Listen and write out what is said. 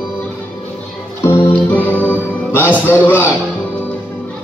Pass to Olivar.